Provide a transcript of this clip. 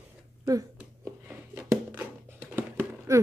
응.